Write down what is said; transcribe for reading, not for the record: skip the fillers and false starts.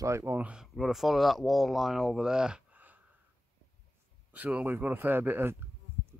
Right, well, we've got to follow that wall line over there. So we've got a fair bit of